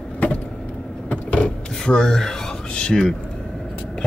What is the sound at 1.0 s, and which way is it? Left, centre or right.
Vehicle, left.